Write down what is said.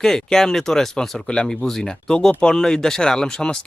কেমনে তোরা স্পন্সর করলে আমি বুঝি না। তোগো পণ্য এই দেশের আলেম সমাজ।